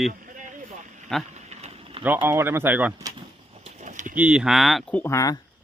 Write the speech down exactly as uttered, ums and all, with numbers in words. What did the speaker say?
ฮะ เราเอาอะไรมาใส่ก่อน กี้หาคุหา